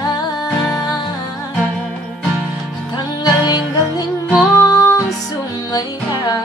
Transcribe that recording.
At ang galing-galing mong sumayaw.